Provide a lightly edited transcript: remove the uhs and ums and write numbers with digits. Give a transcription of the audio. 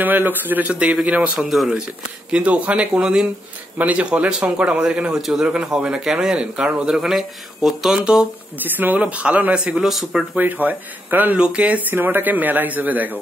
লোক সচরাচর দেখবে কিনা আমার সন্দেহ রয়েছে। কিন্তু ওখানে কোনোদিন মানে যে হলের সংকট আমাদের এখানে হচ্ছে, ওদের ওখানে হবে না। কেন জানেন? কারণ ওদের ওখানে অত্যন্ত যে সিনেমাগুলো ভালো নয় সেগুলো super duper hit হয়, কারণ লোকে সিনেমাটাকে মেলা হিসেবে দেখে।